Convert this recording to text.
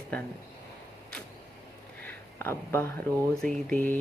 అబ్బా రోజు ఇదే.